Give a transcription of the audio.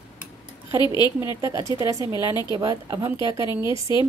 करीब 1 मिनट तक अच्छी तरह से मिलाने के बाद अब हम क्या करेंगे, सेम।